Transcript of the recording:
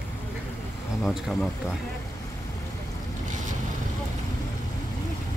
Olha lá onde que a moto tá.